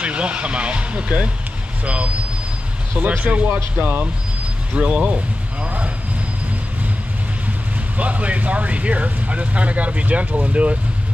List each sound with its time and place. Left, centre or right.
0.0 s speech: right
3.3 s speech: right
4.7 s speech: right
8.0 s speech: right